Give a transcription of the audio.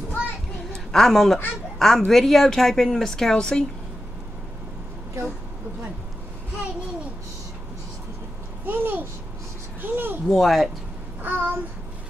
I'm videotaping Miss Kelsey. Go play. Hey, Nene. Nene. Nene. What?